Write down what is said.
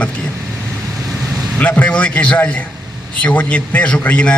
На превеликий жаль, сьогодні теж Україна.